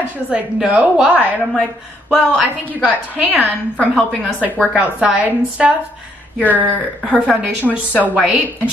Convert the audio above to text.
And she was like, no, why? And I'm like, well, I think you got tan from helping us like work outside and stuff. Her foundation was so white, and